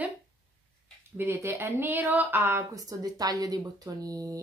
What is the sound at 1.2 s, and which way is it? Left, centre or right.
Speech, right.